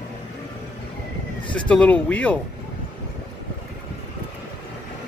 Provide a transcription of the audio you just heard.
It's just a little wheel.